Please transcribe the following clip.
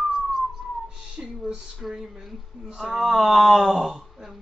She was screaming and saying, Oh. And